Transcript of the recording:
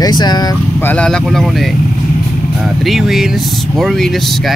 Guys, paalala ko lang ulit. 3 wheels, 4 wheels,